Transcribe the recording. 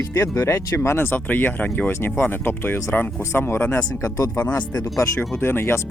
Йти. До речі, в мене завтра є грандіозні плани. Тобто я зранку, з самого ранесенька до 12, до першої години я